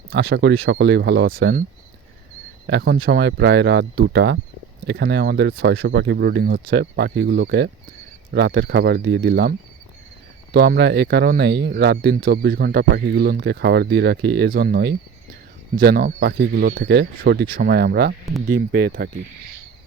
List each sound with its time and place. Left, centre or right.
0.1 s speech: right
2.6 s speech: right